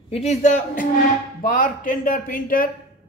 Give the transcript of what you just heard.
It is the bartender printer.